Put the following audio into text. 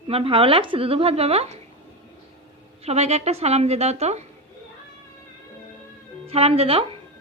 তোমার ভালো লাগছে দুধু ভাত বাবা? সবাইকে একটা সালাম দিয়ে দাও তো, সালাম দিয়ে দাও।